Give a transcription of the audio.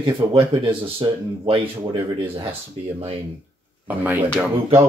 If a weapon is a certain weight or whatever it is, it has to be a main gun. We'll go